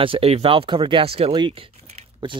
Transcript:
Has a valve cover gasket leak, which is